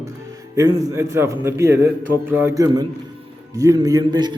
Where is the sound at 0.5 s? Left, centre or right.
Centre.